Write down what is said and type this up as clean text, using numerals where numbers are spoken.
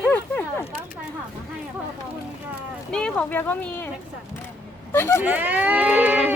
ตั้งใจหามาให้อะ ขอบคุณค่ะ นี่ของเบียร์ก็มี